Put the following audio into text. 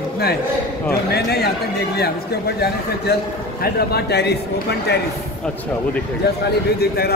इतना है। जो मैंने यहाँ तक देख लिया, उसके ऊपर जाने से just Hyderabad terrace, open terrace. अच्छा, वो दिखेगा। जस्ट खाली व्यू दिखता है।